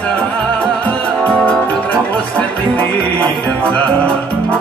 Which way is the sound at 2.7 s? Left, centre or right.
Left.